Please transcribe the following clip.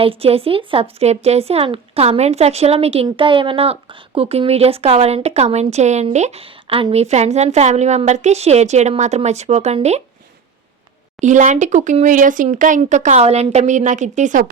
Like చేసి, subscribe చేసి and comment సెక్షన్లో మీకు ఇంకా ఏమైనా కుకింగ్ వీడియోస్ కావాలంటే కామెంట్ చేయండి. And me friends and family మెంబర్స్కి షేర్ చేయడం మాత్రం మర్చిపోకండి. ఇలాంటి కుకింగ్ వీడియోస్ ఇంకా ఇంకా కావాలంటే మీరు నాకు ఇచ్చే సపోర్ట్.